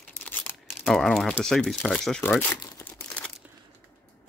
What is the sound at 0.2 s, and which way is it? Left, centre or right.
Crumpling, left.